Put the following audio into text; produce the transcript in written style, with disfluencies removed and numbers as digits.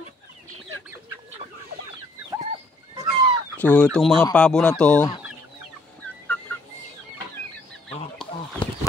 So itong mga pabo na to,